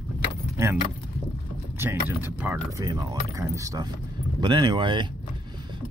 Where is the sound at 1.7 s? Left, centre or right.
Centre.